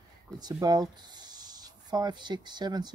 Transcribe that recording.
It's about 5, 6, 7